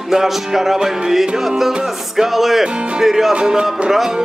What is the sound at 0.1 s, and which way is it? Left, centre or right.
Music, centre.